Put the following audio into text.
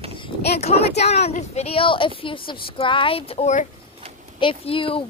And comment down on this video if you subscribed or if you